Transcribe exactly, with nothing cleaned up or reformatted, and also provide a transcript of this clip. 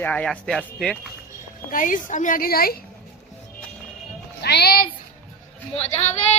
আয় আস্তে আস্তে। গাইস, আমি আগে যাই। গাইস, মজা হবে।